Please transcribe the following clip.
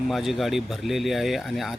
माझी गाडी भरलेली आहे आणि.